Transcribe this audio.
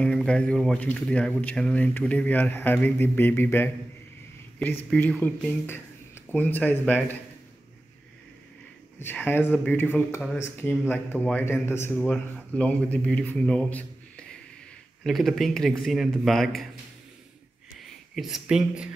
Guys, you are watching to the iWood channel, and today we are having the baby bed. It is beautiful pink queen size bed, which has a beautiful color scheme like the white and the silver, along with the beautiful knobs. Look at the pink rexine at the back. It's pink.